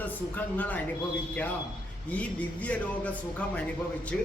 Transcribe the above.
സുഖങ്ങൾ അനുഭവിക്കാം. ഈ ദിവ്യലോക സുഖം അനുഭവിച്ച്.